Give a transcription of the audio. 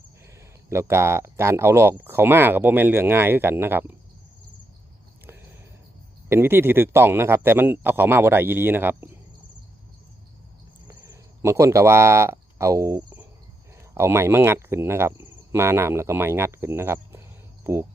แล้วก็การเอารอกเข้ามาก็บ่แม่นเรื่องง่ายคือกันนะครับ เป็นวิธีที่ถูกต้องนะครับ แต่มันเอาเข้ามาบ่ได้อีหลีนะครับ บางคนก็ว่าเอาไม้มางัดขึ้นนะครับ มาน้ำแล้วก็ไม้งัดขึ้นนะครับ ปลูก